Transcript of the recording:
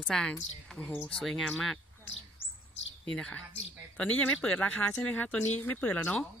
สร้าง โอ้โห สวยงามมาก นี่นะคะ ตอนนี้ยังไม่เปิดราคาใช่ไหมคะ ตัวนี้ไม่เปิดแล้วเนาะ